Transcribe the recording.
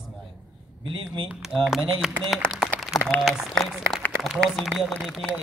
में आए। Believe me, मैंने इतने states across India तो देखी है।